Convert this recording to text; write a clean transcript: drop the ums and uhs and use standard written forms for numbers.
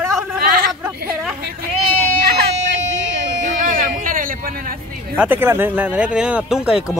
No la va a prosperar. Pues sí, las mujeres le ponen así, ¿ves? Fíjate que la Neleta tiene una tunca y como